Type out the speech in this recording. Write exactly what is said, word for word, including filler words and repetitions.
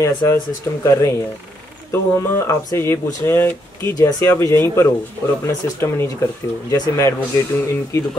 ऐसा सिस्टम कर रहे हैं, तो हम आपसे ये पूछ रहे हैं कि जैसे आप यहीं पर हो और अपना सिस्टम मैनेज करते हो, जैसे मैं एडवोकेट हूँ, इनकी दुकान।